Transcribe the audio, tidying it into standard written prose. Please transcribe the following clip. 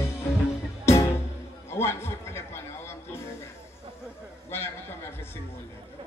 I one foot me dep on it. I want to go. Well, I come here for sing all night.